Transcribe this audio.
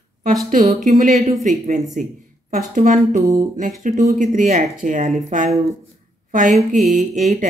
First cumulative frequency. First 1 2, next 2కి 3 add చేయాలి 5, 5కి 8.